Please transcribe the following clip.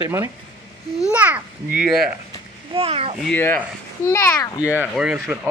Money? No. Yeah. No. Yeah. No. Yeah, we're going to spend